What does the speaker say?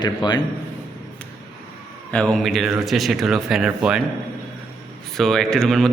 Point এবং মিডলের হচ্ছে সেটা হলো ফ্যানের পয়েন্ট। সো একটি রুমের মধ্যে।